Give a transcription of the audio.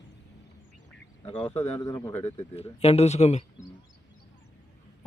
నాకు ಔಷಧ 8 ದಿನಕ್ಕೆ ಹೊಡಿತೈತಿ ರೀ. 8 ದಿವ್ಸಕ್ಕೊಮ್ಮೆ. ಹ್ಞೂ.